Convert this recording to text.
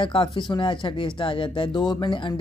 काफ़ी सुना है अच्छा टेस्ट आ जाता है। दो मैंने अंडे।